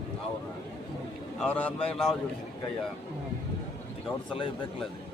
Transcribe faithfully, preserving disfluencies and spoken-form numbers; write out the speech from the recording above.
ಅವ್ರ ಅವ್ರ ಆದ್ಮ್ಯಾಗ ನಾವು ಜೋಡಿಸಿದ್ವಿ ಕೈಯ. ಈಗ ಅವ್ರ ಸಲಹೆ ಬೇಕಲ್ಲ ಅದಕ್ಕೆ.